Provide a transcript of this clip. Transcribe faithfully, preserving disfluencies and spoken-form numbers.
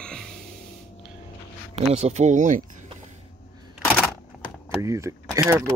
Then it's a full length for you to have the